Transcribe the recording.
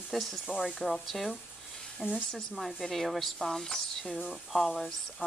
This is Lori Girl 2, and this is my video response to Paula's